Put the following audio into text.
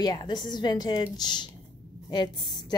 Yeah, this is vintage. It's